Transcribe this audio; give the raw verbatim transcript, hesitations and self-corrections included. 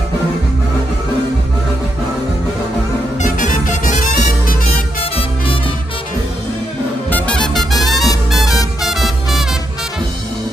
(no speech)